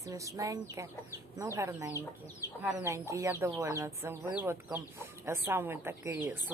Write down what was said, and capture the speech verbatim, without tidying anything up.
Смішненьке, ну гарненьке. Гарненьке. Я довольна цим виводком. Саме такий.